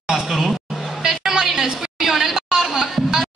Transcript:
Dascălu, Petre Marinescu, Ionel Barmac,